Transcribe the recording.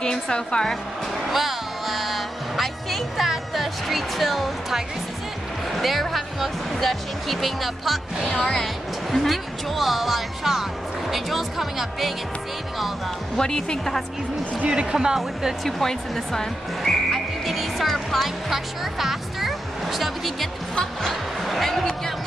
Game so far? Well, I think that the Streetsville Tigers, is it? They're having most of the possession, keeping the puck in our end, giving Joel a lot of shots. And Joel's coming up big and saving all of them. What do you think the Huskies need to do to come out with the 2 points in this one? I think they need to start applying pressure faster so that we can get the puck up and we can get